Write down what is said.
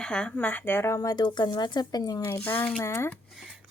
นะคะมาเดี๋ยวเรามาดูกันว่าจะเป็นยังไงบ้างนะ